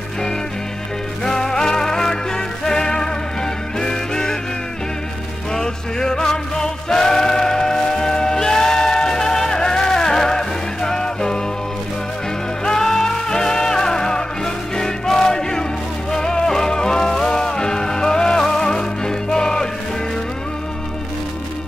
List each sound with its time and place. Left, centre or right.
1.2 s music: left
5.5 s music: centre
12.6 s music: centre